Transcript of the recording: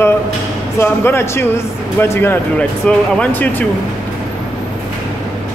So I'm gonna choose what you're gonna do, right? So I want you to.